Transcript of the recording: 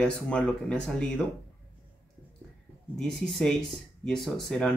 Voy a sumar lo que me ha salido. 16, y eso será